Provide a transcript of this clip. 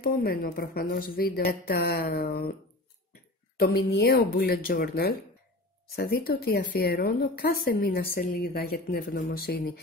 Επόμενο προφανώς βίντεο για το μηνιαίο bullet journal, θα δείτε ότι αφιερώνω κάθε μήνα σελίδα για την ευγνωμοσύνη.